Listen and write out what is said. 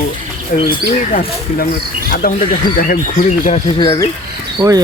Picnic কিন্তু আমরা আধা ঘন্টা যখন দেখা ঘুরে দেখা শেষ হয়ে যাবে। ওই।